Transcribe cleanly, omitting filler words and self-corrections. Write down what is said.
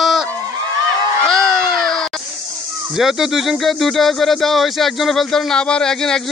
যেহেতু দুজনকে 2 টাকা করে দেওয়া হয়েছে, একজনে ফেলতে পারেন, আবার একদিন।